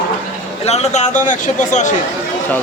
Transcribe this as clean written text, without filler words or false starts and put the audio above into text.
এই লালটা দাম 185।